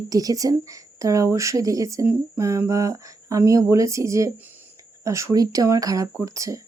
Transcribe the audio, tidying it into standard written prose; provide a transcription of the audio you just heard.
দেখেছেন তারা অবশ্যই দেখেছেন, বা আমিও বলেছি যে শরীরটা আমার খারাপ করছে।